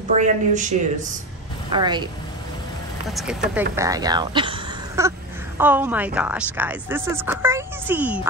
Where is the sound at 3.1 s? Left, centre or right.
Centre.